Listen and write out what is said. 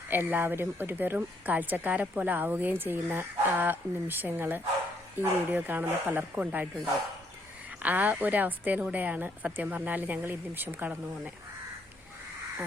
എല്ലാവരും ഒരു വെറും കാഴ്ചക്കാരെ പോലെ ആവുകയും ചെയ്യുന്ന ആ നിമിഷങ്ങൾ ഈ വീഡിയോ കാണുന്ന പലർക്കും ഉണ്ടായിട്ടുണ്ടാവും. ആ ഒരു അവസ്ഥയിലൂടെയാണ് സത്യം പറഞ്ഞാൽ ഞങ്ങൾ ഈ നിമിഷം കടന്നു പോകുന്നത്.